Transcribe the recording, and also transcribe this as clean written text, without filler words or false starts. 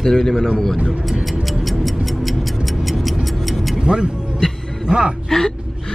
Ide me na godinu. Molim? Aha.